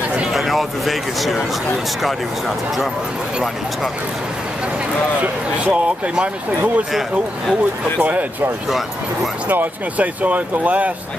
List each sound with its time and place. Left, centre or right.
0.3 s speech: centre
5.2 s speech: right
6.9 s speech: centre
8.0 s speech: right
8.6 s speech: centre
9.5 s speech: right